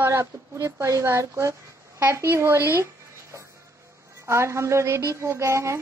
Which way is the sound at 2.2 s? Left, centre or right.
Right.